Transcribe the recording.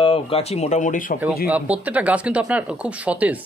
গাছই মোটামুটি সব এবং কিছু। প্রত্যেকটা গাছ কিন্তু আপনার খুব সতেজ।